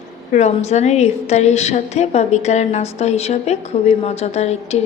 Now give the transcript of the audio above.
রমজানের ইফতারির সাথে বা বিকালের নাস্তা হিসাবে খুবই মজাদার একটি।